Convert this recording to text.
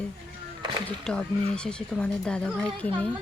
যে টব নিয়ে এসেছে তোমাদের দাদাভাই কিনে।